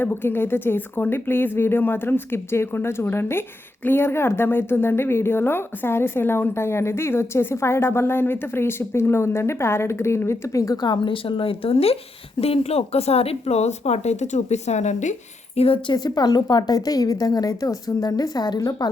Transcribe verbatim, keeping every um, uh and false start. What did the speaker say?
Booking అయితే చేసుకోండి. Please video మాత్రం స్కిప్ చేయకుండా చూడండి. క్లియర్గా అర్థమవుతుందండి వీడియోలో శారీస్ ఎలా ఉంటాయి అనేది. ఇది వచ్చేసి five double nine with free షిప్పింగ్లో ఉందండి. Parrot green with pink కాంబినేషన్లో అవుతుంది. దీంట్లో ఒక్కసారి బ్లౌజ్ పార్ట్ అయితే చూపిస్తానండి. ఇది వచ్చేసి పళ్ళు పార్ట్ అయితే ఈ విధంగానైతే వస్తుందండి శారీలో.